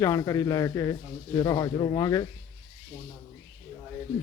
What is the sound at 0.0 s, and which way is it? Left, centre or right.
Speech, centre.